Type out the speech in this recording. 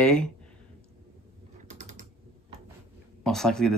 Most likely the